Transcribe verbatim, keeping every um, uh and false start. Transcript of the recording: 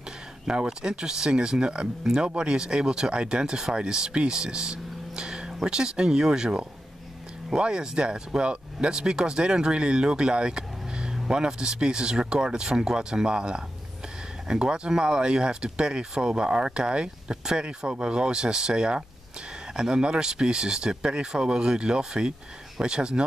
Now what's interesting is no, nobody is able to identify this species, which is unusual. Why is that? Well, that's because they don't really look like one of the species recorded from Guatemala. In Guatemala you have the Periphoba archei, the Periphoba rosacea, and another species, the Periphoba rudloffi, which has not